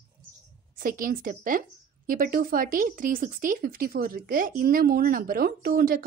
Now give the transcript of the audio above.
Second step, இப்போ 240, 360, 54 இருக்குது. இந்த மூணு நம்பரும் 2ன்ற.